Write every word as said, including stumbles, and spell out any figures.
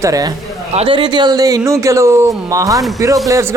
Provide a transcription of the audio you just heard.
ಅದೇ ರೀತಿ ಅಲ್ಲದೆ ಇನ್ನೂ ಕೆಲವು ಮಹಾನ್ ಪಿರೋ ಪ್ಲೇಯರ್ಸ್.